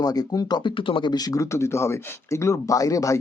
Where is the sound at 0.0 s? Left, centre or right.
Left.